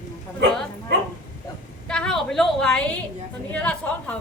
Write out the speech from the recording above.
เหรอ ก็เฮาเอาไปโละไว้ ตอนนี้ละสองเถา